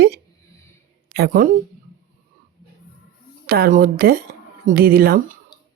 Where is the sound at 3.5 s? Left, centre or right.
Right.